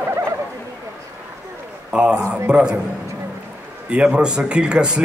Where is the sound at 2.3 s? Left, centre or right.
Centre.